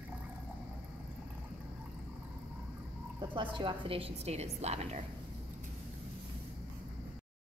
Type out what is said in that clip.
The +2 oxidation state is lavender.